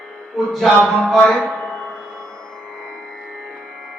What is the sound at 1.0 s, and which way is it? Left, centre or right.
Speech, centre.